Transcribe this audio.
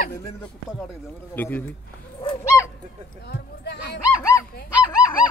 ले लेने तो कुत्ता काट के देंगे। देखिए। और मुर्गा है।